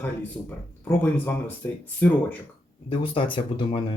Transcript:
Супер. Пробуємо з вами ось цей сирочок. Дегустація буде у мене.